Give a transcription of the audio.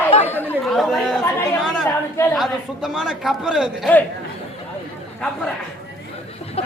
அது சுத்தமான கப்பர் அது. கப்பற.